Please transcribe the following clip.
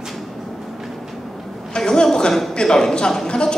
它永远不可能变到0上去。你看它。